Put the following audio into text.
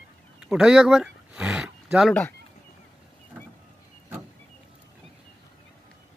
उठाइए एक बार जाल उठा।